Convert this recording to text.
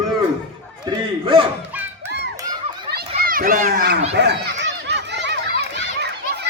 2, 3, गो. चला, पळा.